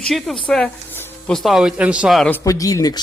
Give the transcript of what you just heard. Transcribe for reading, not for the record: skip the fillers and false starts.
Вчити все, поставить НШ розподільник.